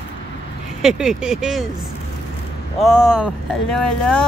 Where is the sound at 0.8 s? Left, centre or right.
Centre.